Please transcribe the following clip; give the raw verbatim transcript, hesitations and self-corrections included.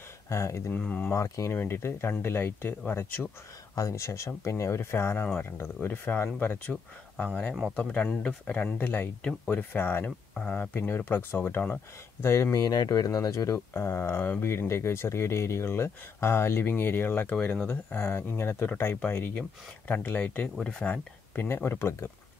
ഇതിന് മാർക്കിങ്ങിന് വേണ്ടിയിട്ട് രണ്ട് ലൈറ്റ് വരച്ചു. അതിനുശേഷം പിന്നെ ഒരു ഫാനാണ് വരേണ്ടത്. ഒരു ഫാൻ വരച്ചു. അങ്ങനെ മൊത്തം രണ്ട് രണ്ട് ലൈറ്റും ഒരു ഫാനും പിന്നെ ഒരു പ്ലഗ് സോക്കറ്റാണ്. ഇതായത് മെയിനായിട്ട് വരുന്നതെന്ന് വെച്ചാൽ ഒരു വീടിന്റെയൊക്കെ ചെറിയൊരു ഏരിയകളിൽ, ലിവിങ് ഏരിയകളിലൊക്കെ വരുന്നത് ഇങ്ങനത്തെ ഒരു ടൈപ്പായിരിക്കും. രണ്ട് ലൈറ്റ്, ഒരു ഫാൻ, പിന്നെ ഒരു പ്ലഗ്.